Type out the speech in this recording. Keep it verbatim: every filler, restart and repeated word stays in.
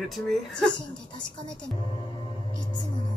It to me. 自身で確かめて。いつもの。